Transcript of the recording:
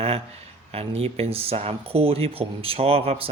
อันนี้เป็น 3 คู่ที่ผมชอบครับ